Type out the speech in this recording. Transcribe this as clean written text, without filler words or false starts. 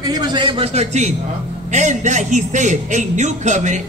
Hebrews 8 verse 13. And that he saith, a new covenant.